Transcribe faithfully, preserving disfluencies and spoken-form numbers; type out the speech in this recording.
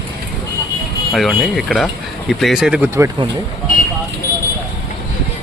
అదిగోండి, ఇక్కడ ఈ ప్లేస్ అయితే గుర్తుపెట్టుకోండి.